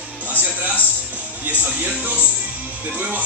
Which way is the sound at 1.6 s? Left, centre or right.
Right.